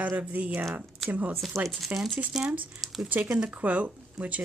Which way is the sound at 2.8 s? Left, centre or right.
Centre.